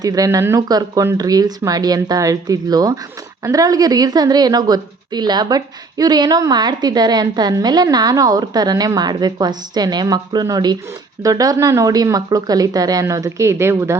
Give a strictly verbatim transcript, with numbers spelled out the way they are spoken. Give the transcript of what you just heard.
ಮಾಡ್ತಿದ್ರೆ ನನ್ನೂ ಕರ್ಕೊಂಡು ರೀಲ್ಸ್ ಮಾಡಿ ಅಂತ ಅಳ್ತಿದ್ಲು. ಅಂದರೆ ಅವಳಿಗೆ ರೀಲ್ಸ್ ಅಂದರೆ ಏನೋ ಗೊತ್ತಿಲ್ಲ, ಬಟ್ ಇವ್ರು ಏನೋ ಮಾಡ್ತಿದ್ದಾರೆ ಅಂತ ಅಂದಮೇಲೆ ನಾನು ಅವ್ರ ಥರನೇ ಮಾಡಬೇಕು ಅಷ್ಟೇ. ಮಕ್ಕಳು ನೋಡಿ, ದೊಡ್ಡವ್ರನ್ನ ನೋಡಿ ಮಕ್ಕಳು ಕಲಿತಾರೆ ಅನ್ನೋದಕ್ಕೆ ಇದೇ ಉದಾಹರಣೆ.